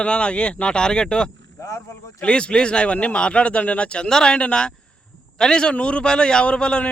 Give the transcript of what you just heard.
నాకు నా target. Please please నా ఇవన్నీ మాట్లాడద్దండి. నా చందా రాయండి నా. కనీసం 100 రూపాయలు 50 రూపాయలు.